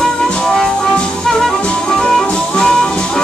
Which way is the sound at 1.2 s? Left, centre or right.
Centre.